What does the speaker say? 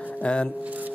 And